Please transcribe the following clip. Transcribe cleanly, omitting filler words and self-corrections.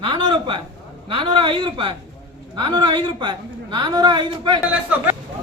400 ರೂಪಾಯಿ, 405 ರೂಪಾಯಿ, 405 ರೂಪಾಯಿ, 405 ರೂಪಾಯಿ.